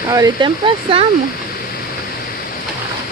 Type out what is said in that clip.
Ahorita empezamos.